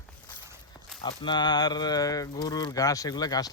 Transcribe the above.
আপনার গরুর ঘাস, এগুলো ঘাস।